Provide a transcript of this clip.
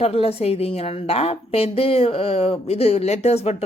செய்தீங்கன்னா இப்போ இது லெட்டர்ஸ்.